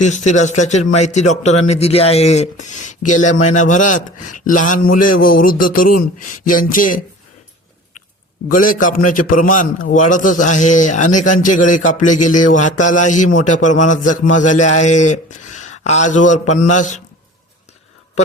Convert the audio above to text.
स्थिर असल्याची माहिती डॉक्टरांनी दिली आहे. गेल्या महिनाभरात लहान मुले व वृद्ध तरुण यांचे गळे कापण्याचे प्रमाण वाढतच आहे. अनेकांचे गळे कापले गेले व हातालाही मोठ्या प्रमाणात जखमा झाल्या आहे. आजवर 50.